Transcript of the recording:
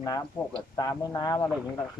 น้ำพวกแบบตามแม่น้ำอะไรอย่างนี้นะ